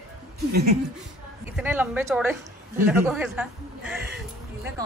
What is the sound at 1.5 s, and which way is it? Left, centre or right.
A woman's voice, centre.